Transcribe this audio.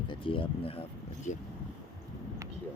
กระเจี๊ยบนะครับกระเจี๊ยบ เขียว